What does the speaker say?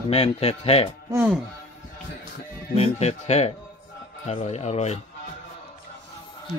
แม่นแท้ๆ แม่นแท้ๆ อร่อย อร่อย